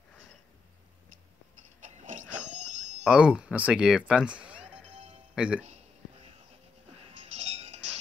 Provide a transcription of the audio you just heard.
Oh, looks like you're fence. What is it?